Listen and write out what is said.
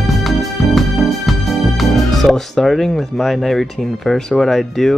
So starting with my night routine first, so what I do